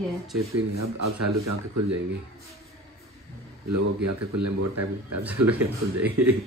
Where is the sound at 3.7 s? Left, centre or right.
Right.